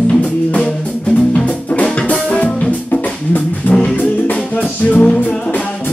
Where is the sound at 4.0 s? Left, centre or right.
Left.